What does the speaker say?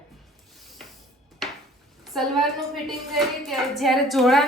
સલવારનું fitting કરી ત્યારે જ્યારે જોડા.